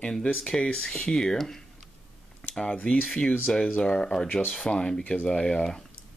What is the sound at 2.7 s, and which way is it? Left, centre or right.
Speech, left.